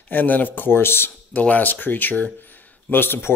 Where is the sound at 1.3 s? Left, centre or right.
Left.